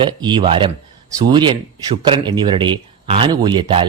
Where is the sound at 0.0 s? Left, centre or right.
Centre.